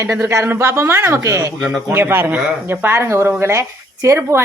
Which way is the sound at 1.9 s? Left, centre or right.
Right.